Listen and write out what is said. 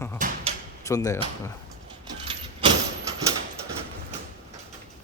좋네요.